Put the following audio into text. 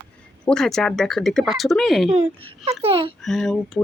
কোথায় চাঁদ দেখতে পাচ্ছ তুমি? হ্যাঁ, উপরে।